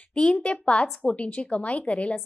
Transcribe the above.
3 ते 5 कोटींची कमाई करेल.